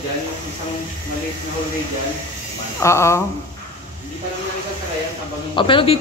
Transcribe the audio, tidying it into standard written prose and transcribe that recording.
Diyan, yung isang maliit na hallway dyan. Oo. Hindi pa naman namin sasarayan, habang Oh, pero dito.